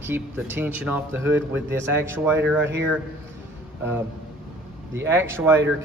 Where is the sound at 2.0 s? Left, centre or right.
Centre.